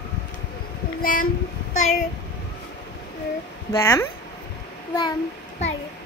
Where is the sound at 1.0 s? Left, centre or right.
Left.